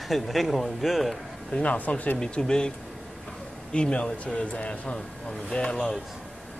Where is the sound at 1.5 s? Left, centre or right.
Left.